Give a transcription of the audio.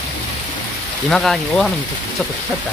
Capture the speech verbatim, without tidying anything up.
今川に大雨にちょっと来ちゃった。